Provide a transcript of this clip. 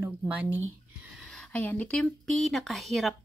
Og money. Ayan, ito yung pinakahirap.